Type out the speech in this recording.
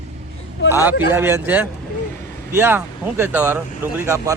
આ પિયા બેન છે. પિયા, શું કે તમારો ડુંગળી કાપવા?